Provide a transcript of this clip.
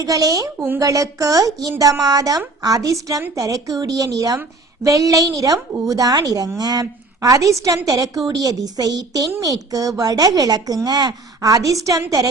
உங்களுக்கு இந்த மாதம் அதிர்ஷ்டம் தரக்கூடிய நிறம் வெள்ளை நிறம், ஊதா நிறங்க. அதிர்ஷ்டம் தரக்கூடிய திசை தென்மேற்கு வடகிழக்குங்க. அதிர்ஷ்டம் தர